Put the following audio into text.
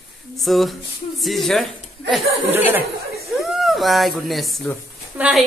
So, she's here. Hey, intro de na. My goodness, lu. My.